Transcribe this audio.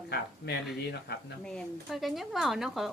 ครับ แม่นอีหลีเนาะครับเนาะ แม่น ข้อยก็ยังเว้าเนาะข้อย